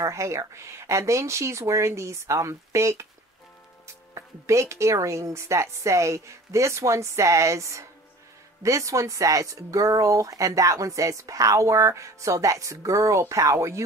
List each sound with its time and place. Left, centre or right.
0.0 s speech: right